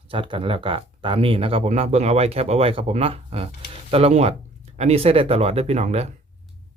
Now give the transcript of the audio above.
ชัดกันแล้วก็ตามนี้นะครับผมเนาะเบิ่งเอาไว้แคปเอาไว้ครับผมเนาะแต่ละงวด อันนี้ใช้ได้ตลอดเด้อพี่น้องเด้อ